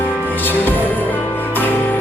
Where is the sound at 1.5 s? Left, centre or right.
Left.